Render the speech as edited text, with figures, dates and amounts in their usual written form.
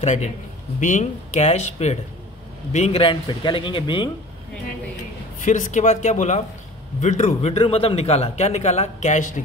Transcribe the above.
Credit, being cash paid, being rent paid, क्या लिखेंगे? Being. फिर इसके बाद क्या बोला? विड्रू, विड्रू मतलब निकाला, क्या निकाला? कैश।